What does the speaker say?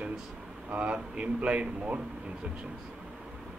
Or implied mode instructions.